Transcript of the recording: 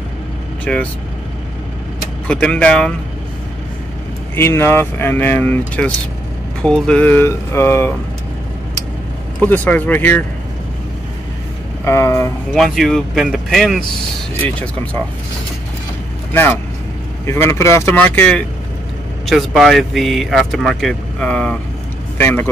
Just put them down enough and then just pull the sides right here. Once you bend the pins, it just comes off. Now, if you're gonna put it aftermarket, just buy the aftermarket thing that goes.